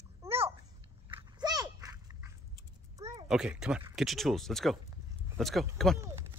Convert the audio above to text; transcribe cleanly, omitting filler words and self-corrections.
No. Play. Okay, come on. Get your tools. Let's go. Let's go. Come on.